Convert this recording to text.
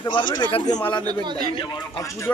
পারবেন, এখান থেকে মালা নেবেন না। আর পুজো।